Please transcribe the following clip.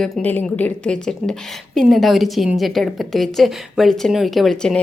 വേപ്പിന്റെ ഇലയും കൂടി എടുത്ത് വെച്ചിട്ടുണ്ട്. പിന്നെ അതാ ഒരു ചീനിച്ചട്ടി അടുപ്പത്ത് വെച്ച് വെളിച്ചെണ്ണ ഒഴിക്കുക. വെളിച്ചെണ്ണ.